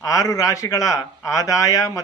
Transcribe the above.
ಆರು ರಾಶಿಗಳ ಆದಾಯ.